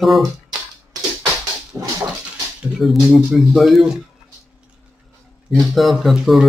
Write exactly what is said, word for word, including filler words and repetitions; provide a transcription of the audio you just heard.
Я как бы не признаю гитар, которые.